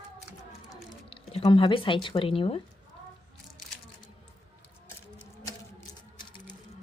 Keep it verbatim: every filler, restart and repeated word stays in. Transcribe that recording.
এরকমভাবে সাইজ করে নিব।